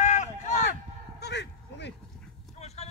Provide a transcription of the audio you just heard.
Kom hier.